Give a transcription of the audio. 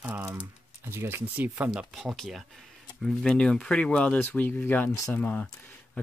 As you guys can see from the Palkia. We've been doing pretty well this week. We've gotten some a